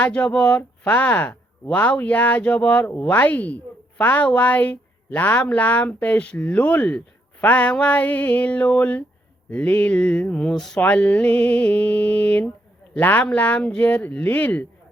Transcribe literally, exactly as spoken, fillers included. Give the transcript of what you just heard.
জবর ফা, ওয়াও ইয়া জবর ওয়াই, ফা ওয়াই, লাম লাম পেশ লুল, ফা ওয়াইলুল লিল মুসাল্লিন, লাম লাম জের লিল।